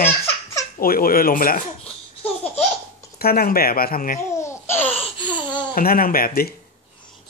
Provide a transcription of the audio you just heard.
โอ้ยโอ้ยโอ้ยลงไปแล้ว ถ้านางแบบอะทำไง ทำท่านางแบบดิ